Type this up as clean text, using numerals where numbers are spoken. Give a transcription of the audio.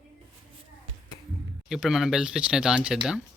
ఇప్పుడు మనం బెల్ స్విచ్ని అయితే ఆన్ చేద్దాం.